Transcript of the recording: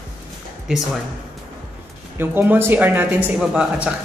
This one. Yung common CR natin sa ibaba at saka